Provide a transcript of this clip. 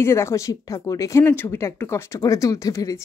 এই যে দেখো শিব ঠাকুর, এখানে ছবিটা একটু কষ্ট করে তুলতে পেরেছি।